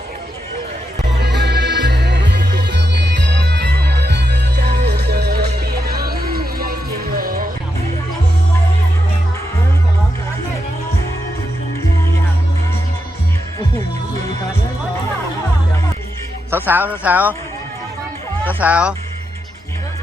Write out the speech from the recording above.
สาวๆ สาวๆ สาวๆ